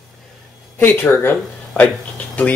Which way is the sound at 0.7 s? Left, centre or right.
Left.